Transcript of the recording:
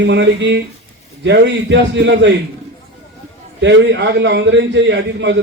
म्हणाले की ज्यावेळी इतिहास लिहिला जाईल त्यावेळी आग लावणाऱ्यांच्या यादीत माझं.